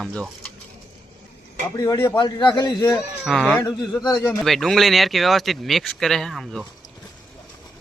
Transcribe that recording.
આમ જો. આપણી વડીએ પાલટી રાખેલી છે. હા. એન્ડ સુધી જોતા રહેજો. ભાઈ, ડુંગળીને હરખી વ્યવસ્થિત મિક્સ કરે છે, આમ જો.